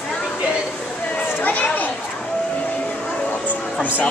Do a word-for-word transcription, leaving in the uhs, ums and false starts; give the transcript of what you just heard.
What is it? From South.